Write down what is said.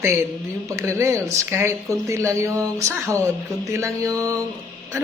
Yung pagre-reels, kahit konti lang yung sahod, konti lang yung